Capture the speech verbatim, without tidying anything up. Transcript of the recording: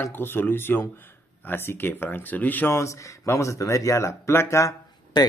Franco Solution. Así que Frank Solutions, vamos a tener ya la placa.